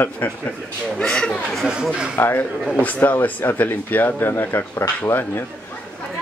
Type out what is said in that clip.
А усталость от Олимпиады, она как прошла, нет?